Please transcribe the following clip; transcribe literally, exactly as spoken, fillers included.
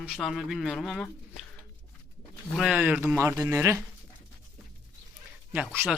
Kuşlar mı bilmiyorum ama buraya ayırdım Mardinleri. Ya kuşlar.